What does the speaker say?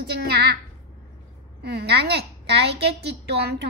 이잖아. 나는 날개짓도 엄청.